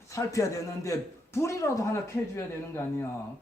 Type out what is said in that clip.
살펴야 되는데 불이라도 하나 켜줘야 되는 거 아니야.